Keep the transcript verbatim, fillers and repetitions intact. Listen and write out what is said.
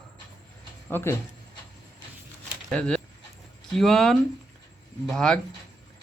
ওকে, যে Q one ভাগ।